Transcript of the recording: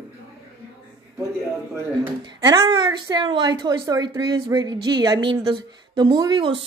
And I don't understand why Toy Story 3 is rated G. I mean, the movie was